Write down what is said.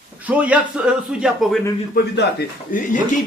Що як суддя повинен відповідати? Який